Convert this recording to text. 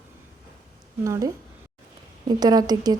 ನೋಡಿ, ಈ ಥರ ತಿಕ್ಕಿ.